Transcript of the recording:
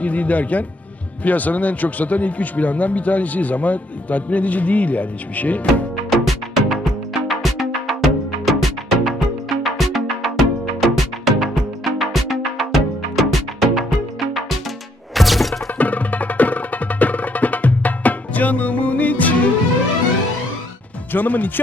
Değil derken piyasanın en çok satan ilk üç plandan bir tanesiyiz ama tatmin edici değil yani hiçbir şey. Canımın içi. Canımın içi.